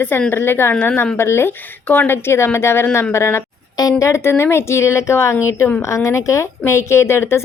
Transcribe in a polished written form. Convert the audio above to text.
സെൻറ്ററിൽ കാണുന്ന നമ്പറിൽ കോൺടാക്ട് ചെയ്താൽ മതി. അവരുടെ നമ്പറാണ്. എന്റെ അടുത്ത് നിന്ന് മെറ്റീരിയലൊക്കെ വാങ്ങിയിട്ടും അങ്ങനെയൊക്കെ മേക്ക് ചെയ്തെടുത്ത.